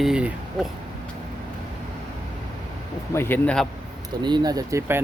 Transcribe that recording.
โอ้ ไม่เห็นนะครับ ตัวนี้น่าจะ Japan.